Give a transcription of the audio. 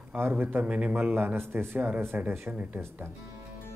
Or with a minimal anesthesia or a sedation it is done.